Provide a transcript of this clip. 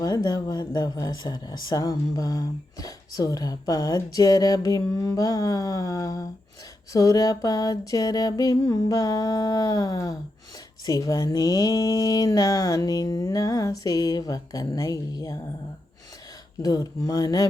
ದವ ದವ ಸರಸಾಂಬ ಸುರಪಾಜ್ಯರ ಬಿಂಬ ಸುರಪಾಜ್ಯರ ಬಿಂಬ ಶಿವನೇ ನಾ ನಿನ್ನ ಸೇವಕನಯ್ಯ. ದುರ್ಮನ.